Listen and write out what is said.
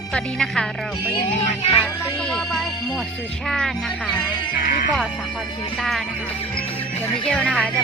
ตอนนี้นะคะเราก็อยู่ในงานปาร์ตี้หมวดสุชาตินะคะ ที่บ่อสาครซีต้านะคะ เดี๋ยวมิเชลนะคะจะ